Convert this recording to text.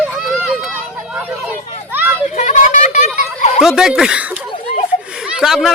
তো দেখতে তো আপনারা।